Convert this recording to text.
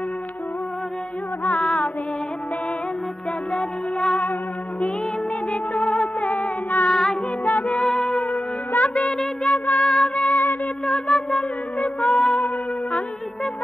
सूर उड़ावे प्रेम चदरिया, हिम ऋतु से नाही डरे। कबीर जगावे ऋतु बसंत को, अंत।